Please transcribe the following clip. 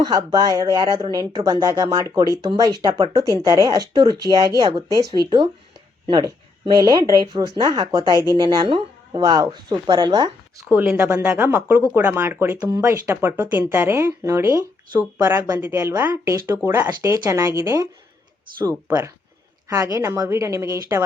ಹಬ್ಬ, ಯಾರಾದರೂ ನೆಂಟರು ಬಂದಾಗ ಮಾಡಿಕೊಡಿ, ತುಂಬ ಇಷ್ಟಪಟ್ಟು ತಿಂತಾರೆ. ಅಷ್ಟು ರುಚಿಯಾಗಿ ಆಗುತ್ತೆ ಸ್ವೀಟು. ನೋಡಿ, ಮೇಲೆ ಡ್ರೈ ಫ್ರೂಟ್ಸ್ನ ಹಾಕೋತಾ ಇದ್ದೀನಿ ನಾನು. ವಾವ್, ಸೂಪರ್ ಅಲ್ವಾ? ಸ್ಕೂಲಿಂದ ಬಂದಾಗ ಮಕ್ಕಳಿಗೂ ಕೂಡ ಮಾಡಿಕೊಡಿ, ತುಂಬ ಇಷ್ಟಪಟ್ಟು ತಿಂತಾರೆ. ನೋಡಿ, ಸೂಪರಾಗಿ ಬಂದಿದೆ ಅಲ್ವಾ? ಟೇಸ್ಟು ಕೂಡ ಅಷ್ಟೇ ಚೆನ್ನಾಗಿದೆ, ಸೂಪರ್. ಹಾಗೆ ನಮ್ಮ ವಿಡಿಯೋ ನಿಮಗೆ ಇಷ್ಟವಾದ.